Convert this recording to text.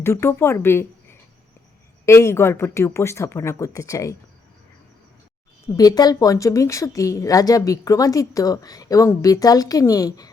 দুটো পর্বে এই গল্পটি উপস্থাপনা করতে চাই। বেতাল পঞ্চবিংশতি রাজা বিক্রমাদিত্য এবং বেতালকে নিয়ে।